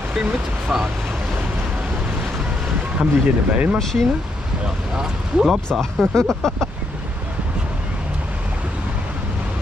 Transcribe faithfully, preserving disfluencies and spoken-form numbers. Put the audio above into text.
Ich bin mitgefahren. Haben die hier eine Wellenmaschine? Ja. Lobster.